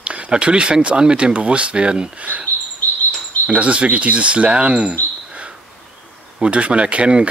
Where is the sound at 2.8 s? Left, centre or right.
Left.